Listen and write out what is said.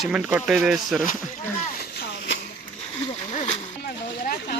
Cement కొట్ట అయితే వేస్తారు.